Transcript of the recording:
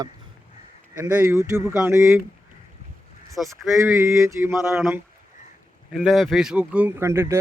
എന്റെ യൂട്യൂബ് കാണുകയും സബ്സ്ക്രൈബ് ചെയ്യുകയും ചെയ്യുമാറാകണം. എന്റെ ഫേസ്ബുക്കും കണ്ടിട്ട്.